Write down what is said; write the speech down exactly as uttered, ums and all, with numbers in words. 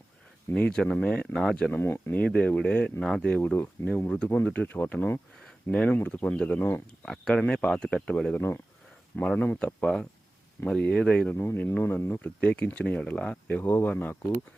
నీ జనమే నా జనము, నీ దేవుడే నా దేవుడు. నీవు మృతి పొందుట చోటను నేను మృతి పొందెదను, అక్కడనే పాతి పెట్టబడెదను. మరణము తప్ప మరి ఏదైనను నిన్ను నన్ను ప్రత్యేకించిన ఎడల యెహోవా నాకు.